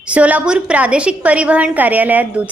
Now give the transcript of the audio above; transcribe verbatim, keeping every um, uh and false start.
सोलापूर प्रादेशिक परिवहन कार्यालयात.